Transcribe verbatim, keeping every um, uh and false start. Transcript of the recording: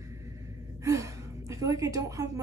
I feel like I don't have much.